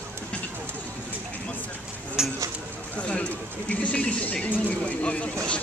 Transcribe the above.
So you can see the stick. Normally what you do is put a